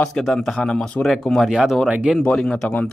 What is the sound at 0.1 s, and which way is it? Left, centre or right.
Speech, centre.